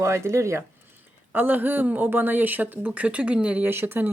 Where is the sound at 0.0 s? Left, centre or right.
Right.